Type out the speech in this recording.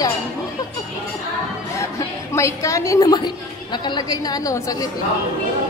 May kanin na may nakalagay na ano, saglit.